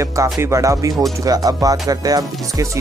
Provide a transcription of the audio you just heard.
काफ़ी बड़ा भी हो चुका है। अब बात करते हैं अब इसके।